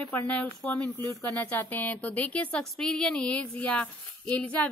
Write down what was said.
पढ़ना है उसको हम इंक्लूड करना चाहते हैं। तो देखिए शेक्सपियरियन एज या एलिजा।